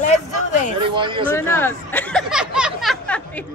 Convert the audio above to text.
Let's do this. 31 years. Lunas.